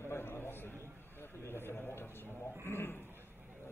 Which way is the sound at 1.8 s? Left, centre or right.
Left.